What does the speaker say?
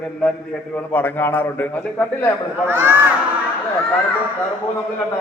എല്ലാവരും തിയേറ്ററിൽ വന്ന് പടം കാണാറുണ്ട്. അത് കണ്ടില്ലേ നമ്മള് പടം? അല്ലേ? ടർബോ നമ്മൾ കണ്ട.